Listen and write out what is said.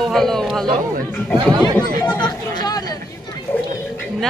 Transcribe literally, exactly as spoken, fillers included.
Hallo, hallo. Hier komt iemand achter ons aan.